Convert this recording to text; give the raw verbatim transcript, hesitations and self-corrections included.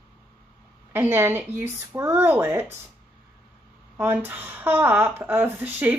And then you swirl it on top of the shaving.